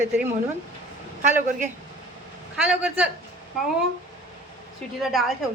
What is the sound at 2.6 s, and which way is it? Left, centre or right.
Speech, centre.